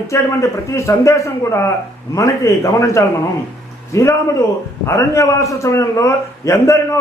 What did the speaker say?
ఇచ్చేటువంటి ప్రతి సందేశం కూడా మనకి గమనించాలి మనం. శ్రీరాముడు అరణ్యవాస సమయంలో ఎందరినో